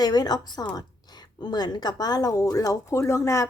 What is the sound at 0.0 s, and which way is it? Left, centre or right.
A woman's voice, left.